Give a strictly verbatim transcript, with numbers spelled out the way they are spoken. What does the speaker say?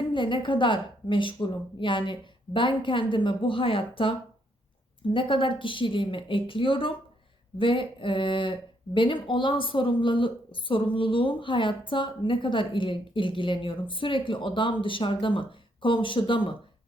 Ne kadar meşgulüm? Yani ben kendime bu hayatta ne kadar kişiliğimi ekliyorum ve e, benim olan sorumluluğum, sorumluluğum hayatta ne kadar ilgileniyorum? Sürekli odam dışarıda mı? Komşuda mı?